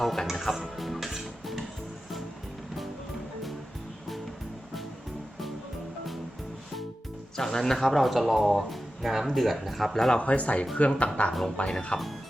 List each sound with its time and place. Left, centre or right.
0.0 s speech: centre
0.8 s music: centre
7.3 s speech: centre
10.2 s speech: left